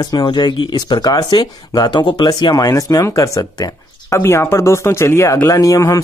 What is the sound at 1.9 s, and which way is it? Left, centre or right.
Speech, left.